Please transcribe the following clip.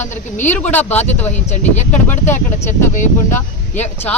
అందరికీ మీరు కూడా బాధ్యత వహించండి. ఎక్కడ పడితే అక్కడ చెత్త వేయకుండా. చాలా.